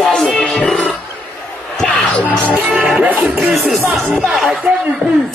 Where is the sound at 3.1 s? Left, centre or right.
Right.